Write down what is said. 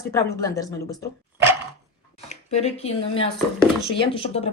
Відправлю в блендер, змелю бистро. Перекину м'ясо в більшу ємкість, щоб добре.